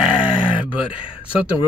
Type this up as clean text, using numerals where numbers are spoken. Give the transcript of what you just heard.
But something real.